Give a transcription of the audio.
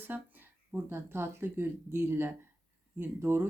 Buradan tatlı dille doğru.